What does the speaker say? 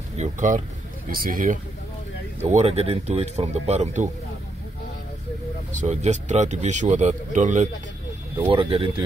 Your car, you see here, the water get into it from the bottom too. So just try to be sure that don't let the water get into.